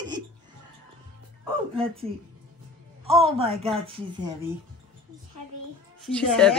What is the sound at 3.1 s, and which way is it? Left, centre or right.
A woman's voice, centre.